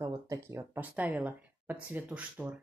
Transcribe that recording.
Вот такие вот поставила по цвету штор.